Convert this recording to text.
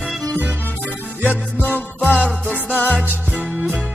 Jedno warto znać.